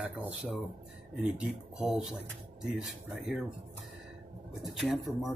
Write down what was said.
Also, any deep holes like these right here with the chamfer mark.